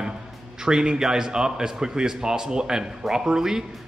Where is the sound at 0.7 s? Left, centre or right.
Centre.